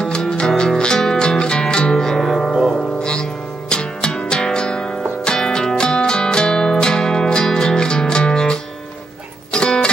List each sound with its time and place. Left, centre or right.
0.0 s music: centre
3.0 s music: centre